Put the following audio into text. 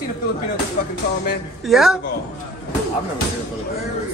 Seen a Filipino this fucking tall, man? Yeah? First of all. I've never seen a Filipino.